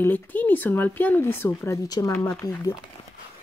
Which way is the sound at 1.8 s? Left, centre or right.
Left.